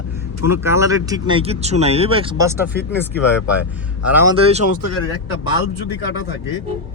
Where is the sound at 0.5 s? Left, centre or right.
Centre.